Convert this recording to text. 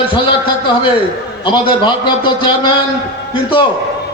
সজাগ থাকতে হবে। আমাদের ভারপ্রাপ্ত চেয়ারম্যান কিন্তু।